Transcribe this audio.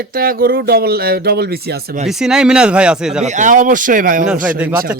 একটা গরু double double BC আছে ভাই। বিসি নাই, মিনাজ ভাই আছে এই জায়গাতে। অবশ্যই ভাই, অবশ্যই, মিনাজ ভাই, দেখ বাচ্চা। ইনশাআল্লাহ।